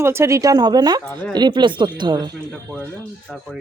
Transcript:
বলছে রিটার্ন হবে না, রিপ্লেস করতে হবে। রিপ্লেসমেন্টটা করে নেন, তারপরে।